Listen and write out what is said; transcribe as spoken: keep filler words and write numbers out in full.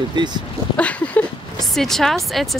Сейчас эти.